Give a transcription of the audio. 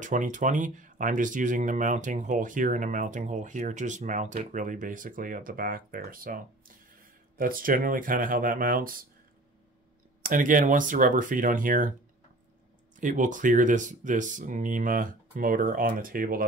2020. I'm just using the mounting hole here and a mounting hole here, just mount it really basically at the back there. So that's generally kind of how that mounts. And again, once the rubber feet on here, it will clear this NEMA motor on the table.